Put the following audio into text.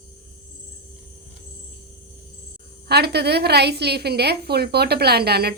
അടുത്തത് rice ലീഫിന്റെ full pot plant ആണ്.